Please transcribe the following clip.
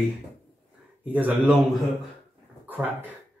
He does a long hook, crack.